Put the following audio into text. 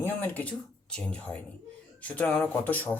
নিয়মের কিছু চেঞ্জ হয়নি। সুতরাং আমরা কত সহজ।